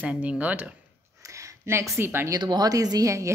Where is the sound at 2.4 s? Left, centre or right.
Right.